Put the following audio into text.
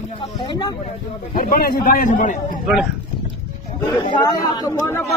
अरे बने से दाएं से बने।